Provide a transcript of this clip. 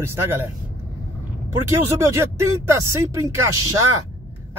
Tá, galera? Porque o Zubeldia tenta sempre encaixar.